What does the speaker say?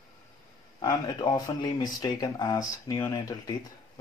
And it oftenly mistaken as neonatal teeth.